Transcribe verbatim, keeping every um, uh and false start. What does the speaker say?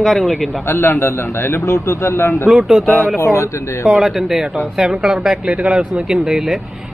കാര്യങ്ങളൊക്കെ ഉണ്ടോ? അല്ലാണ്ട് അല്ലാണ്ട് അതില് ബ്ലൂടൂത്ത് അല്ലാണ്ട്. ബ്ലൂടൂത്ത്, അതുപോലെ phone call attend ചെയ്യാം. കോൾ അറ്റൻഡ് ചെയ്യാം കേട്ടോ. Seven colour back light colours ഒക്കെ ഉണ്ട് ഇതില്.